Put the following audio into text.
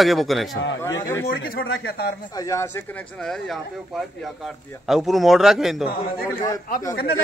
वो कनेक्शन। मोड़ के छोड़ रखा तार में। यहाँ से कनेक्शन है, यहाँ पे पाइप यहाँ काट दिया। और ऊपर मोड़ रखे इन तो।